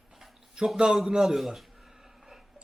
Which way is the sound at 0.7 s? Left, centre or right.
Centre.